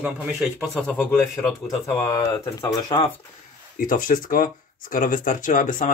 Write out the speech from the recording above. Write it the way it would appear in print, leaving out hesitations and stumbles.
Mogą pomyśleć, po co to w ogóle w środku, ten cały szaft i to wszystko, skoro wystarczyłaby sama